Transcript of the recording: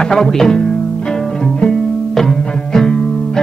Sababu de ye nin.